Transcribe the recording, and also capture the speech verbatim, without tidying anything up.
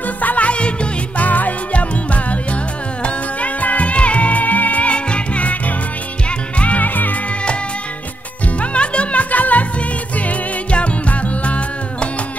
Salay juy baay jàmbaar ya. Mamadou Makala Cissé jàmbaar la.